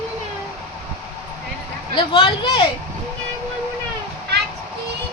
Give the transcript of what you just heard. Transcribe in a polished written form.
লে বল রে। আজকে।